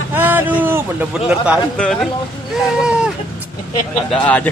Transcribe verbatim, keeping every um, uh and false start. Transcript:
Aduh, bener-bener tante nih. Ada aja.